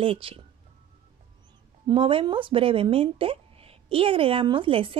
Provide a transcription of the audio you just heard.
Leche. Movemos brevemente y agregamos la esencia.